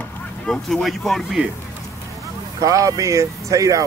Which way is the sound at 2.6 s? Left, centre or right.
Right.